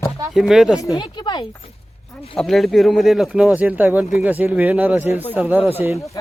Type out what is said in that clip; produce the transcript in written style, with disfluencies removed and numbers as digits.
हे मिळत असतं. आपल्याकडे पेरूमध्ये लखनौ असेल, तैवान पिंक असेल, VNR असेल, सरदार असेल.